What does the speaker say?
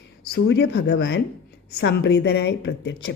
സൂര്യഭഗവാൻ സംപ്രീതനായി പ്രത്യക്ഷപ്പെട്ടു.